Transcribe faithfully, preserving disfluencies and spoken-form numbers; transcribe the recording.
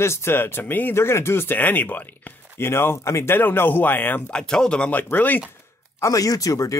This to, to me, they're gonna do this to anybody. You know? I mean, they don't know who I am. I told them, I'm like, really? I'm a YouTuber, dude.